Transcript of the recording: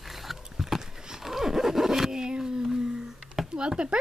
Wallpaper.